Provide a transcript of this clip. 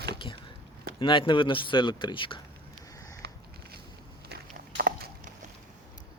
Таке. І навіть не видно, що це електричка.